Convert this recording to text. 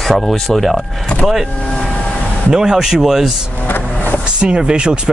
Probably slow down. But knowing how she was, seeing her facial expression,